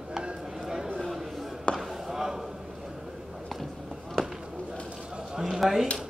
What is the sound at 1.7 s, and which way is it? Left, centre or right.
Chop, left.